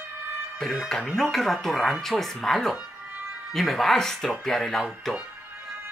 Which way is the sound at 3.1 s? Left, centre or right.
Right.